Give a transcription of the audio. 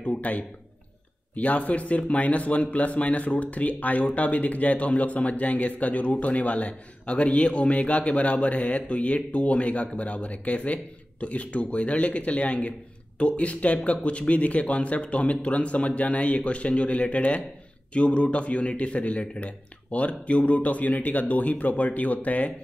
2 type, या फिर सिर्फ -1 plus minus √3 iota भी दिख जाए तो हम लोग समझ जाएंगे इसका जो रूट होने वाला है। अगर ये ओमेगा के बराबर है तो ये 2 ओमेगा के बराबर है। कैसे? तो इस 2 को इधर लेके चले आएंगे। तो इस टाइप का कुछ भी दिखे कॉन्सेप्ट तो हमें तुरंत समझ जाना है ये क्वेश्चन जो रिलेटेड है cube root of unity से रिलेटेड है। और cube root of unity का दो ही प्रॉपर्टी होता है।